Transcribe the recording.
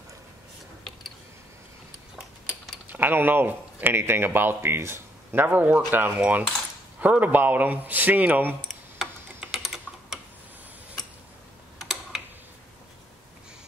I don't know anything about these. Never worked on one. Heard about them, seen them.